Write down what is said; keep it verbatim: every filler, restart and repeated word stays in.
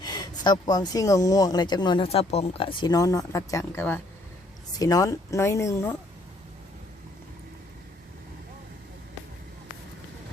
สาวปองสิง่วงๆเลยจักหน่อยเนาะสาวปองก็สินอนเนาะรัดจังก็ว่า สินอนน้อยหนึงเนาะ